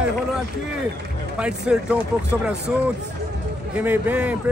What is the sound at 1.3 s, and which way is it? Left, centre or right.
Speech, centre.